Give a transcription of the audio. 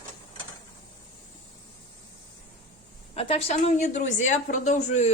А так, шановні друзі, я продовжую.